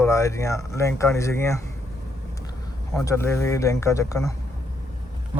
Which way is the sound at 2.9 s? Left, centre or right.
Centre.